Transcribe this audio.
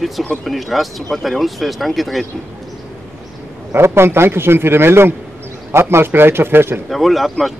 Schützenkompanie Straß zum Bataillonsfest angetreten. Herr Hauptmann, Dankeschön für die Meldung. Abmarschbereitschaft herstellen. Jawohl, Abmarsch.